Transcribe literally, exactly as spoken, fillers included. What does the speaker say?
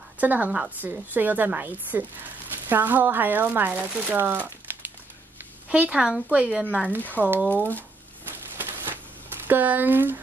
真的很好吃，所以又再买一次。然后还有买了这个黑糖桂圆馒头，跟。